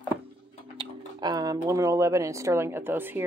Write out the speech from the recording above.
Liminal 11 and Sterling Ethos here.